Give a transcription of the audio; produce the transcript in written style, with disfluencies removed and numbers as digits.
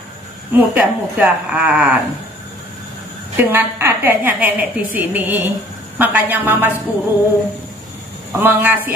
Mudah-mudahan dengan adanya nenek di sini, makanya Mama Guru mengasih.